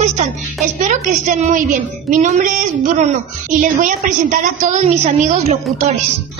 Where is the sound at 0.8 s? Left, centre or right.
Right.